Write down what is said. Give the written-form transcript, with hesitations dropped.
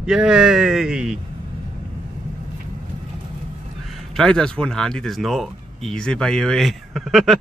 Yay! Try this one-handed is not easy, by the way.